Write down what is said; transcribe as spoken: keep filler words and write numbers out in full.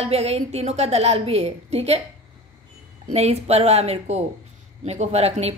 भी है, इन तीनों का दलाल भी है, ठीक है। नहीं इस परवाह मेरे को मेरे को फ़र्क नहीं।